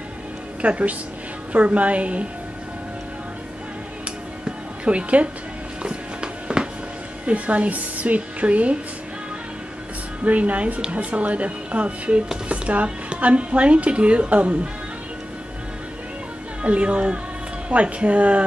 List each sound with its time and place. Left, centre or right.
0.6 s speech: right
4.5 s music: right
7.2 s speech: right
10.2 s speech: right
16.6 s speech: right